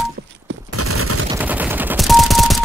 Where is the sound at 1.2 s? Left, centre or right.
Centre.